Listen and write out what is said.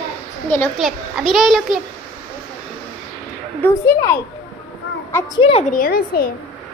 ये लो क्लिप, अभी रही लो क्लिप। दूसरी लाइट अच्छी लग रही है वैसे।